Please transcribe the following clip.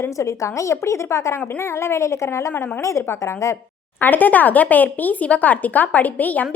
சொல்லியிருக்காங்க. எப்படி எதிர்பார்க்குறாங்க அப்படின்னா நல்ல வேலையில் இருக்கிற நல்ல மணமகனை எதிர்பார்க்குறாங்க. அடுத்ததாக பெயர் பி சிவகார்த்திகா, படிப்பு MBA.